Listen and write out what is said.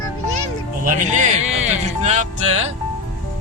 Olabilir mi? Olabilir. Evet. Atatürk ne yaptı?